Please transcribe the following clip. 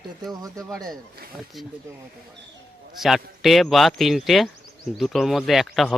চারটেতেও হতে পারে, হয় তিনটেতেও হতে পারে। চারটে বা তিনটে, দুটোর মধ্যে একটা হবে।